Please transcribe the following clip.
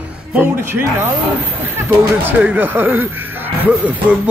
Baldacchino. Baldacchino. From